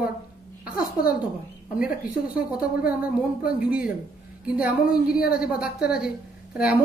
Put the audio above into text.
আকাশ পাতাল তফাৎ। আপনি একটা কৃষকের সঙ্গে কথা বলবেন, আপনার মন প্রাণ জুড়িয়ে যাবে। কিন্তু এমনও ইঞ্জিনিয়ার আছে বা ডাক্তার আছে, তারা এমন।